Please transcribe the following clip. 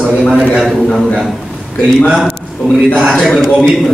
Sebagaimana diatur undang-undang. Kelima, pemerintah Aceh berkomitmen.